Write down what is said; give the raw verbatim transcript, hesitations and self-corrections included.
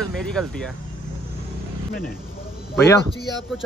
मेरी गलती है। मैंने भैया। चाहिए आपको।